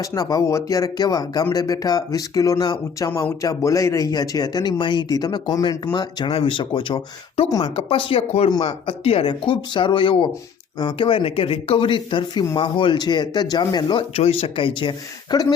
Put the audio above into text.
કપાસના ભાવો અત્યારે કેવા ગામડે બેઠા 20 કિલોના ઊંચામાં ઊંચા બોલાઈ રહ્યા છે તેની માહિતી તમે કોમેન્ટમાં જણાવી શકો છો. ટૂંકમાં કપાસિયા ખોળમાં અત્યારે ખૂબ સારો એવો કહેવાય ને કે રિકવરી તરફી માહોલ છે તે જામેલો જોઈ શકાય છે. ખેડૂત.